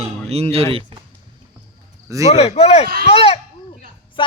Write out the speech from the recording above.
Injury. Zero. গোলে গোলে গোলে।